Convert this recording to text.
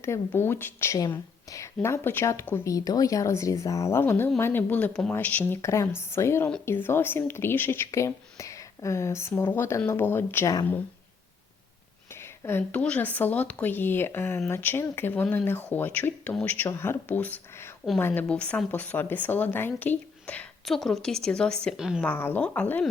Будь-чим. На початку відео я розрізала, вони у мене були помащені крем з сиром і зовсім трішечки смородинового джему. Дуже солодкої начинки вони не хочуть, тому що гарбуз у мене був сам по собі солоденький. Цукру в тісті зовсім мало, але